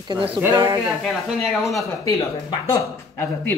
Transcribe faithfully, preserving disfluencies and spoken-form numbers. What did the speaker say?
Que no Quiero ver que la, que la Sonia haga uno a su estilo, va, dos, a su estilo.